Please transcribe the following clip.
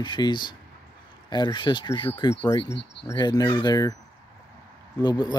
She's at her sister's recuperating. We're heading over there a little bit